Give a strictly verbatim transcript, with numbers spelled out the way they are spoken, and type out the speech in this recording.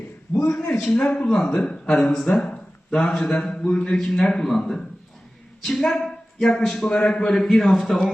Bu ürünleri kimler kullandı aranızda? Daha önceden bu ürünleri kimler kullandı? Kimler yaklaşık olarak böyle bir hafta, on